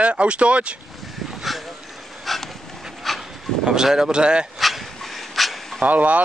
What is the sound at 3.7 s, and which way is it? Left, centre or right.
Speech, centre.